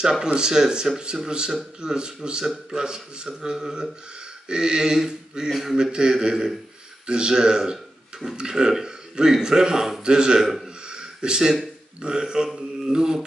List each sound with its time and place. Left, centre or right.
0.2 s a man's voice: centre
5.5 s speech: centre
5.8 s a man's voice: right
10.9 s a sound: right
12.0 s a man's voice: centre